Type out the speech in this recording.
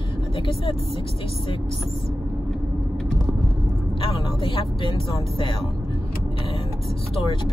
I think it's at 66. I don't know. They have bins on sale and storage.